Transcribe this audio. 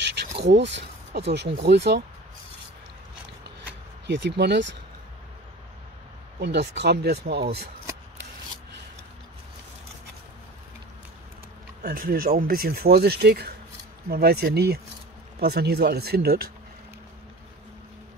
Groß, also schon größer. Hier sieht man es. Und das graben wir erstmal aus. Natürlich auch ein bisschen vorsichtig. Man weiß ja nie, was man hier so alles findet.